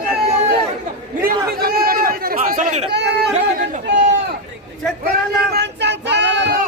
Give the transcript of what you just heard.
हा, चला तिकडे. शेतकऱ्यांना.